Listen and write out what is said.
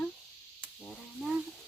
열하나.